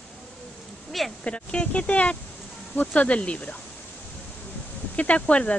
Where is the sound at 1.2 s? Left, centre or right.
Centre.